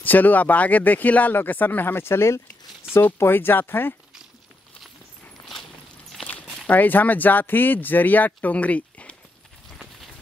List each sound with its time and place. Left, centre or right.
0.0 s speech: left
2.9 s speech: left
5.4 s a sound: centre
6.7 s speech: left